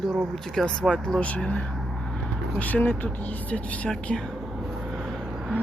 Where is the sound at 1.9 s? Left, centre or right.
Centre.